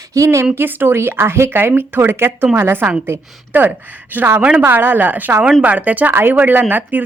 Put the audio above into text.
ही नेमकी स्टोरी आहे काय, मी थोडक्यात तुम्हाला सांगते. तर श्रावण बाळ त्याच्या आईवडिलांना.